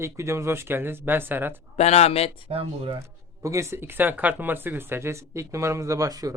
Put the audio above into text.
İlk videomuza hoş geldiniz. Ben Serhat. Ben Ahmet. Ben Buğra. Bugün size iki tane kart numarası göstereceğiz. İlk numaramızla başlıyoruz.